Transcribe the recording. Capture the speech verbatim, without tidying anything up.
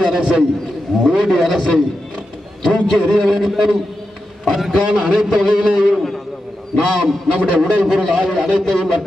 அரசை, மோடி அரசை தூக்கி எறிய வேண்டும். அதற்கான அனைத்து வகையிலேயும் நாம் நம்முடைய உடல் பொருள் ஆகிய அனைத்தையும்.